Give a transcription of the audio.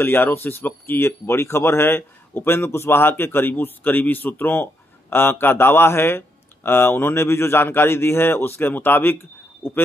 गलियारों से इस वक्त की एक बड़ी खबर है। उपेंद्र कुशवाहा के करीबी सूत्रों का दावा है, उन्होंने भी जो जानकारी दी है उसके मुताबिक।